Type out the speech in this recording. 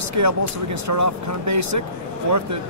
Scalable, so we can start off kind of basic, or if the